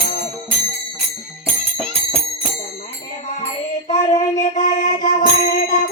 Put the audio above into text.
तर म्हणले बाई करून मी काय.